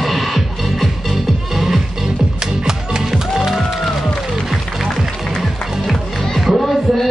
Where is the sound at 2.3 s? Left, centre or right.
Right.